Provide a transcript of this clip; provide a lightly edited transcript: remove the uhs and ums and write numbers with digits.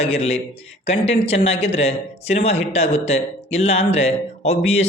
ಆಗಿರಲಿ, ಕಂಟೆಂಟ್ ಚೆನ್ನಾಗಿದ್ರೆ ಸಿನಿಮಾ ಹಿಟ್ಟಾಗುತ್ತೆ, ಇಲ್ಲ ಅಂದರೆ ಆಬ್ವಿಯಸ್.